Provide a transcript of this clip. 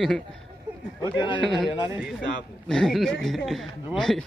Okay, na.